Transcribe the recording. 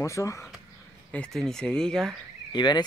Hermoso. Este ni se diga. Y vean.